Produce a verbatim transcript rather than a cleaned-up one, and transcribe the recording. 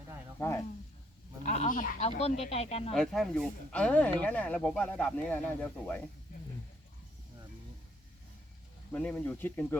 ใช่ เอาเอาเอาก้นใกล้ๆกันหน่อย เออใช่มันอยู่ เอออย่างนั้นน่ะแล้วผมว่าระดับนี้น่ะน่าจะสวย มันนี่มันอยู่ชิดกันเกิน